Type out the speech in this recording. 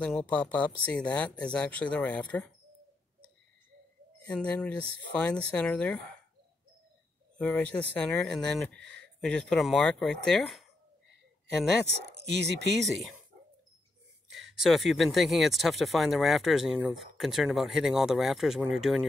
Thing will pop up. See, that is actually the rafter. And then we just find the center there. Move it right to the center, and then we just put a mark right there. And that's easy peasy. So if you've been thinking it's tough to find the rafters and you're concerned about hitting all the rafters when you're doing your